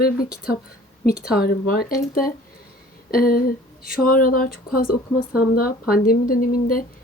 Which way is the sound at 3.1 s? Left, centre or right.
Left.